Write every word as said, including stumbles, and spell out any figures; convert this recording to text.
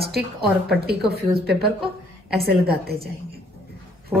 Stick और पट्टी को, फ्यूज पेपर को ऐसे लगाते जाएंगे।